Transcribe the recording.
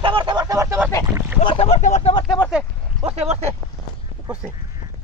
পড়ছে পড়ছে পড়ছে পড়ছে পড়ছে পড়ছে পড়ছে পড়ছে পড়ছে পড়ছে পড়ছে।